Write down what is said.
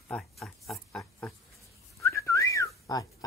আয় আয় আয় আয় আয় আয়।